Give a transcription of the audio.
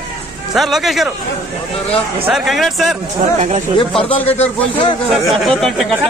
Sir Lokesh గారు, sir congrats sir. ఏం పరదాలు కట్టారు పోలీసులు?